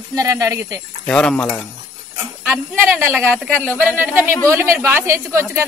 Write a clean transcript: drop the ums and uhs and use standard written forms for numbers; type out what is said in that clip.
అంటున్నారండి అడిగితే. ఎవరమ్మా అలా అంటున్నారండి అలాగా అధికారులు. ఎవరైనా అడిగితే మీ బోర్లు మీరు బాగా చేసుకోవచ్చు కదా.